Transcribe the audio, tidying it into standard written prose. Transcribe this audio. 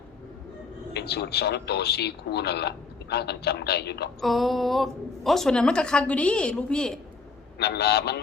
เป็นสูตรสองโตสี่คู่นั่นล่ะสิพากันจำได้อยู่ดอก โอ้ โอ้ ส่วนนั้นมันก็คักอยู่ดิลูกพี่ นั่นล่ะมัน